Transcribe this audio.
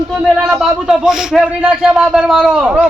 તું મેલાના બાબુ તો ફોટું ફેવરી નાખશે બાબર વાળો.